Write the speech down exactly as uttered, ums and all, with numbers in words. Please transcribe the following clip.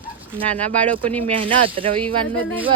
નાના બાળકોની મહેનત, રવિવારનો દિવસ.